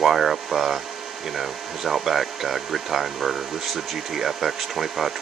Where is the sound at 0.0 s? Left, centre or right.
Centre.